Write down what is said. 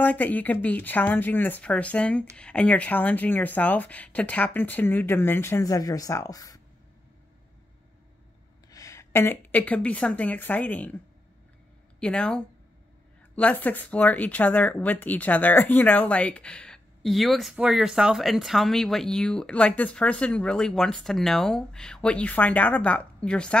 Like that you could be challenging this person and you're challenging yourself to tap into new dimensions of yourself. And it could be something exciting, you know? Let's explore each other with each other, you know, like you explore yourself and tell me what you, like this person really wants to know what you find out about yourself.